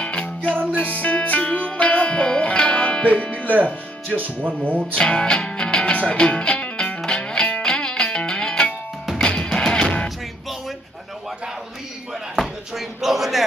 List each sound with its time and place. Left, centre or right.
0.0 s music: left
4.1 s speech: right
4.9 s speech: centre
7.1 s music: centre
12.1 s a sound: centre